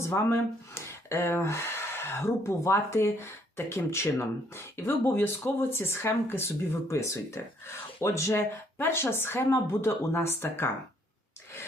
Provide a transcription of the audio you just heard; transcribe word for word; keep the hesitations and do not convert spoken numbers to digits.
З вами е, групувати таким чином. І ви обов'язково ці схемки собі виписуйте. Отже, перша схема буде у нас така.